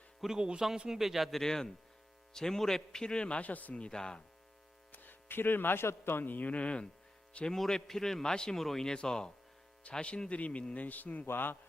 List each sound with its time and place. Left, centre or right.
0.3 s speech: centre
0.9 s a man's voice: centre
1.3 s a man's voice: centre; by 3.5 s left
3.5 s speech: left
3.8 s speech: left
4.9 s speech: left
6.2 s speech: left
7.5 s a man's voice: centre; by 11.3 s left
11.3 s a man's voice: left